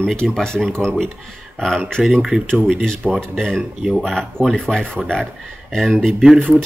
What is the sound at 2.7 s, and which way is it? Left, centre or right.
Speech, centre.